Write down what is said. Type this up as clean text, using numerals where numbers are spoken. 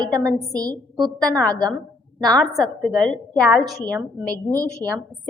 vitamin C, துத்தநாகம், நார்ச்சத்துகள், calcium, magnesium,